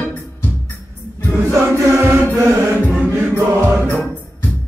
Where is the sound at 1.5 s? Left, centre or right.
Right.